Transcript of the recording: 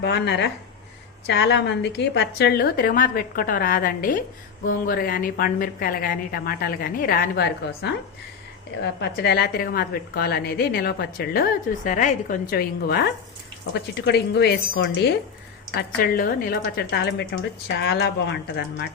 బాగున్నారా? చాలామందికి పచ్చళ్ళు తిరగమాత పెట్టుకోవటం రాదండి. గోంగూర కానీ, పండు మిరపకాయలు కానీ, టమాటాలు కానీ రాని వారి కోసం పచ్చడి ఎలా తిరగమాత పెట్టుకోవాలనేది నిలవ పచ్చళ్ళు చూసారా. ఇది కొంచెం ఇంగువ, ఒక చిటుకుడు ఇంగువ వేసుకోండి. పచ్చళ్ళు నిలవ పచ్చడి తాళం పెట్టినప్పుడు చాలా బాగుంటుంది అన్నమాట.